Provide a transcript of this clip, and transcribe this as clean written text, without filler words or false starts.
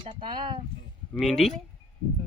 मेंढी.